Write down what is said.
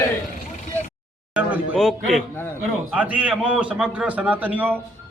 Okay. આથી અમો સમગ્ર સનાતનીઓ.